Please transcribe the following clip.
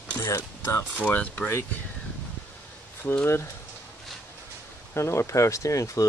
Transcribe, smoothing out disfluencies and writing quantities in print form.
Yeah, dot 4, that's brake fluid. I don't know where power steering fluid.